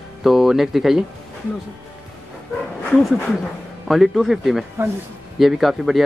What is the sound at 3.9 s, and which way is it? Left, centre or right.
Speech, centre.